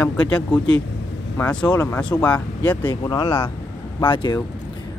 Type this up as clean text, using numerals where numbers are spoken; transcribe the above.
Cây trắng Củ Chi, mã số là mã số 3, giá tiền của nó là 3 triệu.